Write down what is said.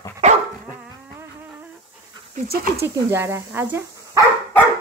पीछे पीछे क्यों जा रहा है? आजा।